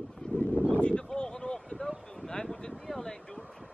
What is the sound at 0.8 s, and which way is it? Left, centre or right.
Speech, centre.